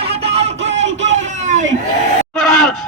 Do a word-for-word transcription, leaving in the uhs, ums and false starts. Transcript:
হাতে আল কোরআন তুলে দেয়। করার।